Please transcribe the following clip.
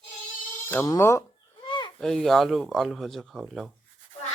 আম্মু, এই আলু আলু ভাজা খাও, লাও।